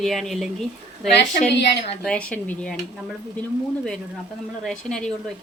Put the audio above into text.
ബിരിയാണി അല്ലെങ്കിൽ റേഷൻ ബിരിയാണി മതി. റേഷൻ ബിരിയാണി. നമ്മൾ ഇതിന് 3 പേരുണ്ട്. അപ്പോൾ നമ്മൾ റേഷൻ അരി കൊണ്ട്.